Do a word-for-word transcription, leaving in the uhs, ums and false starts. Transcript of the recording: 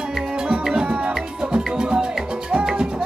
Mamá.